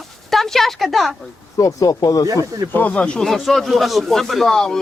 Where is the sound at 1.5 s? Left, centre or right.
Left.